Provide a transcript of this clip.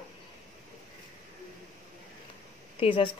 తీసేసుకో.